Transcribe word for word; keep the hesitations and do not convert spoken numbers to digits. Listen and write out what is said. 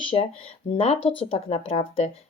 Się na to, co tak naprawdę